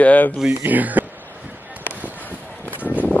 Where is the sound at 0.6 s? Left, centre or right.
Right.